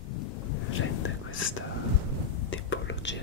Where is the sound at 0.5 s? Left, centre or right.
Left.